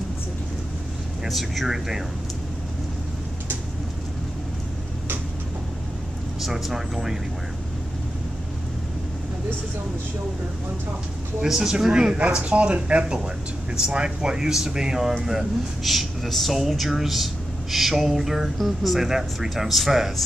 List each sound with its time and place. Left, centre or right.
1.2 s speech: centre
6.4 s speech: centre
11.4 s speech: centre